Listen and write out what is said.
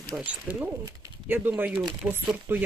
Бачите, ну, я думаю, по сорту.